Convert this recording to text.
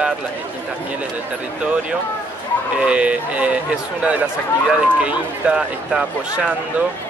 Las distintas mieles del territorio. Es una de las actividades que INTA está apoyando.